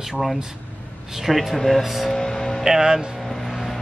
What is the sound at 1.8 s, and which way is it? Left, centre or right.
Speech, centre.